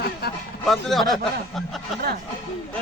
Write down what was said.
Birthday.